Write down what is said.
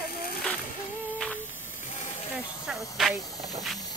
I should start with white.